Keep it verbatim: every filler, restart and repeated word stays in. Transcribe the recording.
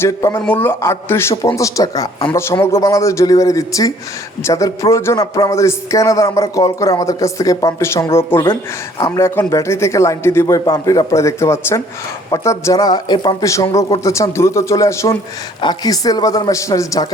Jet পাম্পের মূল্য আটত্রিশশো পঞ্চাশ টাকা। আমরা সমগ্র বাংলাদেশ ডেলিভারি দিচ্ছি। যাদের প্রয়োজন, আপনারা আমাদের স্ক্যানার আমরা কল করে আমাদের কাছ থেকে পাম্পটি সংগ্রহ করবেন। আমরা এখন ব্যাটারি থেকে লাইনটি দিব এই পাম্পটির, আপনারা দেখতে পাচ্ছেন। অর্থাৎ যারা এই পাম্পটি সংগ্রহ করতে চান, দ্রুত চলে আসুন আখি সেল বাজার মেশিনারি, ঢাকা।